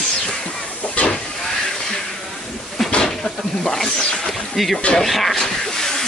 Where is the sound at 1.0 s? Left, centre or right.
Left.